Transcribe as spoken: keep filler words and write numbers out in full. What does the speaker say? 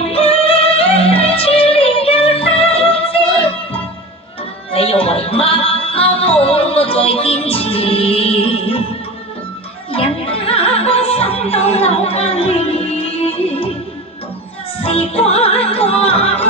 你又為乜冇我再堅持？人家心都流眼淚，事關我。